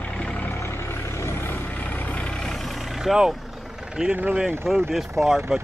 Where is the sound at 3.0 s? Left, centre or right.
Centre.